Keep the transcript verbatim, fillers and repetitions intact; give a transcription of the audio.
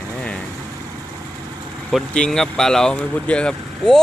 คนจริงครับปลาเราไม่พูดเยอะครับโอ้